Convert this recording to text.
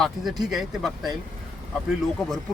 बाकीचं ठीक आहे, ते बघता येईल. आपली लोक भरपूर.